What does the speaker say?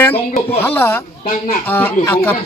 Hala akap.